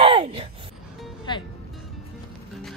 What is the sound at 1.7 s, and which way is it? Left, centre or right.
Music, centre.